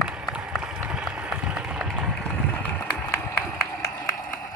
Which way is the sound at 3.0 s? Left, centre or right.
Left.